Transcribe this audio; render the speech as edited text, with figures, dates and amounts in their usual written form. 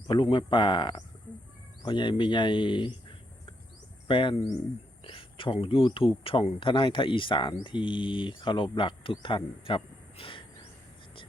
พ่อลุงแม่ป้า พ่อใหญ่แม่ใหญ่ แฟนช่องยูทูบช่องทนายไทยอีสานที่เคารพรักทุกท่านครับ